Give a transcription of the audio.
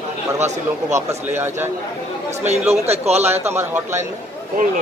प्रवासी लोगों को वापस ले आया जाए। इसमें इन लोगों का एक कॉल आया था हमारे हॉटलाइन में।